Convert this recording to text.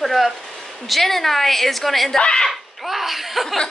Put up. Jen and I is going to end up.